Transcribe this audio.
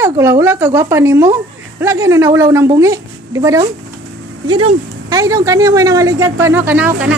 Ulaw-ulaw kagwapa nimo. Wala gyud na naulaw ng bungi. Di ba dong? Sige dong. Ay dong kaniya mo na maligad pa no kanao kana.